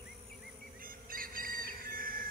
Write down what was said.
(no speech)